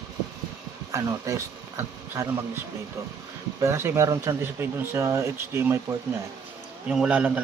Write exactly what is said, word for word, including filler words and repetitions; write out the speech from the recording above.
Ano, test at sana mag-display ito. Pero kasi meron siyang display dun sa H D M I port niya eh. Yung wala lang talaga.